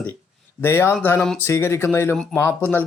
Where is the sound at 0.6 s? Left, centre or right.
Left.